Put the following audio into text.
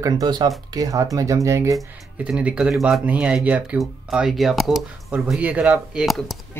Controls आपके हाथ में जम जाएंगे, इतनी दिक्कत वाली बात नहीं आएगी आपको। और वही अगर आप एक